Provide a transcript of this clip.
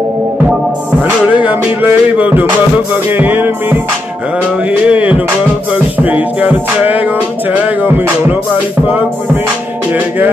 I know they got me labeled the motherfucking enemy. Out here in the motherfucking streets. Got a tag on me, don't nobody fuck with me. Yeah, got.